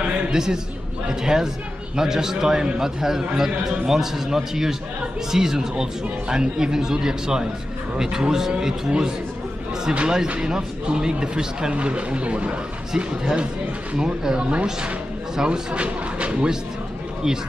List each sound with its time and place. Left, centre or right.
0.3 s a man's voice: centre